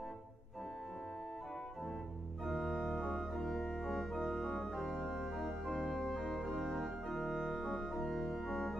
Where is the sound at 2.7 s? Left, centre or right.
Centre.